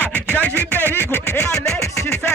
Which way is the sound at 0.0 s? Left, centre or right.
Centre.